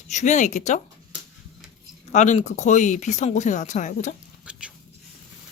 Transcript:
주변에 있겠죠? 알은 그 거의 비슷한 곳에 낳잖아요, 그죠? 그쵸.